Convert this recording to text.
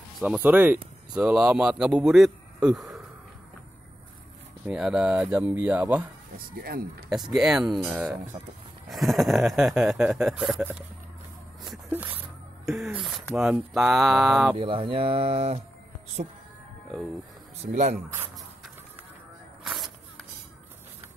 Selamat sore, selamat ngabuburit. Ini ada Jambia apa? SGN. SGN 01. Mantap. Alhamdulillahnya sub 9.